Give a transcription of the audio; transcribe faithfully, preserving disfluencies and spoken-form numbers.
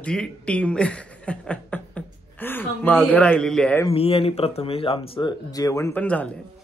ती टीम मागं राहिलेली आहे. मी आणि प्रथमेश, आमचं जेवण पण झालंय.